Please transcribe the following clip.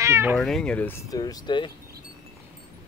Good morning. It is Thursday.